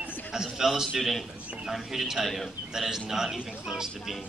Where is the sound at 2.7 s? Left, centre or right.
Centre.